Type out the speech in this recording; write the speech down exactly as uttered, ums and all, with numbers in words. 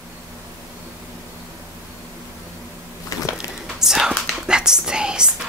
So let's taste.